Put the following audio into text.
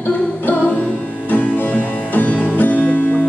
Ooh, ooh.